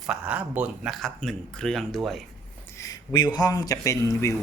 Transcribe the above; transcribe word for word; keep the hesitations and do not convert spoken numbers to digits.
ฝาบนนะครับหนึ่งเครื่องด้วย วิวห้องจะเป็นวิว